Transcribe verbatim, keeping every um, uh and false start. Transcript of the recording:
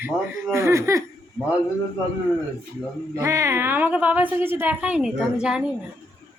মা তো জানে না। মা জেনে তো আমি এসেছি, আমি জানি। হ্যাঁ, আমাকে বাবা তো কিছু দেখায়নি তো, আমি জানি না।